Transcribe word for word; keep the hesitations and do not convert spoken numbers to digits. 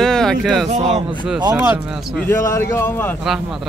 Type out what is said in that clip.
Aka, sog'misiz? Omad, videolariga omad. Rahmat.